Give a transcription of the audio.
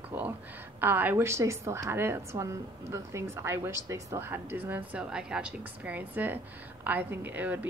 Cool. I wish they still had it. That's one of the things I wish they still had at Disneyland so I could actually experience it. I think it would be